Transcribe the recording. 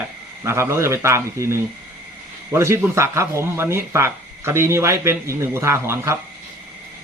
นะครับแล้วก็จะไปตามอีกทีหนึ่งวรชิตบุญศักดิ์ครับผมวันนี้ฝากคดีนี้ไว้เป็นอีกหนึ่งอุทาหรณ์ครับ